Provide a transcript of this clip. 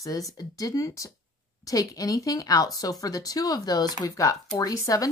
Didn't take anything out. So for the two of those, we've got $47.